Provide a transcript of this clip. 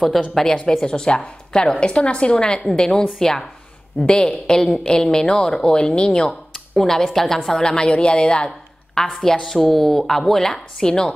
Fotos varias veces. O sea, claro, esto no ha sido una denuncia de el menor o el niño una vez que ha alcanzado la mayoría de edad hacia su abuela, sino